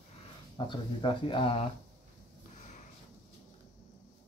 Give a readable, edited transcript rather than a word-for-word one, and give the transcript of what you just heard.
Akreditasi A.